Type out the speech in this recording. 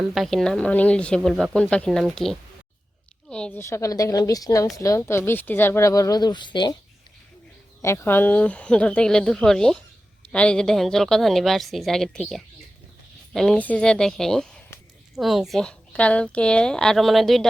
পাখির নাম ইংলিশে বলবা কোন পাখির নাম কি। এই যে সকালে দেখলাম বৃষ্টি নামছিল, তো বৃষ্টি যাওয়ার পর আবার রোদ উঠছে। এখন ধরতে গেলে দুপুরই। আর এই যে দেখেন জল কথা নিয়ে বাড়ছি আগের থেকে। আমি নিচে যা দেখাই, এই যে কালকে আরও মানে দুইটা।